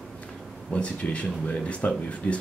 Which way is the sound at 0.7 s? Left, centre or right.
Left.